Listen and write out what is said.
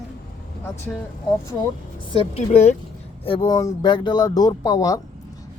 আছে off-road, safety break এবং ব্যাকডালা ডোর পাওয়ার।